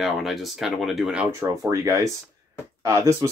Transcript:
Now, and I just kind of want to do an outro for you guys. This was